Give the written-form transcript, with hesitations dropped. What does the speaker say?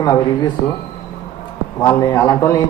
Reviews వాళ్ళని అలాంటి వాళ్ళని ఏం.